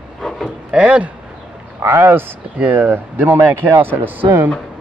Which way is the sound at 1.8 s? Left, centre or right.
Right.